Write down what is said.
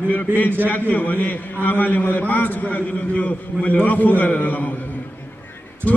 मेरो पेन च्यातियो भने आमाले मलाई 5 रुपियाँ दिनुहुन्थ्यो, मैले रफू गरेर लगाउँदथेँ।